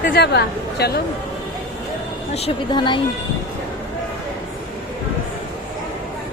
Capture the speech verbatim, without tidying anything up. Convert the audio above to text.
যাবা? চলো, অসুবিধা নাই।